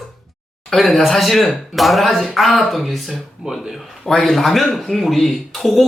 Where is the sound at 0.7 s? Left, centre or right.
Centre.